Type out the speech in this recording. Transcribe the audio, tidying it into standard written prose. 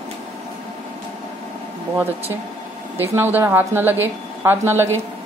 बहुत अच्छे। देखना उधर हाथ ना लगे, हाथ ना लगे।